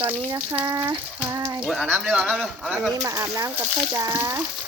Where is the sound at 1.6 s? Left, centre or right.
Centre.